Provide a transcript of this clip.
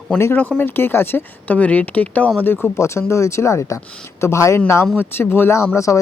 অনেক রকমের কেক আছে, তবে রেড কেকটাও আমাদের খুব পছন্দ হয়েছিল। আর এটা তো ভাইয়ের নাম হচ্ছে ভোলা, আমরা সবাই।